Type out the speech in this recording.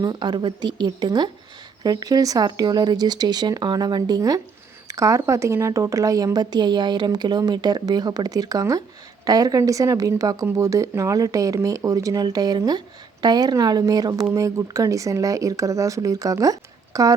68ங்க. Red hills ஆர்டிஓவில் registration ஆன வண்டிங்க. Car பார்த்தீங்கன்னா டோட்டலாக 85,000 கிலோமீட்டர் உபயோகப்படுத்தியிருக்காங்க. டயர் கண்டிஷன் அப்படின்னு பார்க்கும்போது நாலு டயருமே ஒரிஜினல் டயருங்க. டயர் நாலுமே ரொம்பவுமே குட் கண்டிஷனில் இருக்கிறதா சொல்லியிருக்காங்க. கார்.